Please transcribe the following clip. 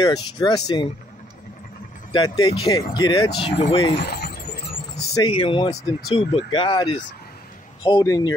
Are stressing that they can't get at you the way Satan wants them to, but God is holding your